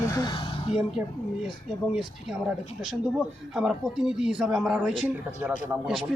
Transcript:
কিন্তু ডিএমকে এবং এসপিকে আমরা ডেপুটেশন দেবো। আমরা প্রতিনিধি হিসাবে আমরা রয়েছি। এসপির কাছে যারা আছে নামগুলো। এসপি।